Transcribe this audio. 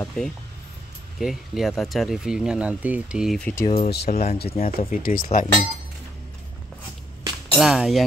HP. Oke, lihat aja reviewnya nanti di video selanjutnya atau video setelah ini. Nah, yang